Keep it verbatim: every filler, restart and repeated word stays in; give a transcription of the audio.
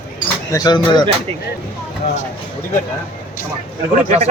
Next Arun brother.